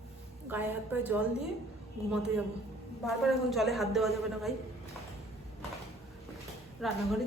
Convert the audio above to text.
গায়ে হাত পায়ে জল দিয়ে ঘুমাতে যাবো। বারবার এখন জলে হাত দেওয়া যাবে না ভাই। রান্নাঘরে।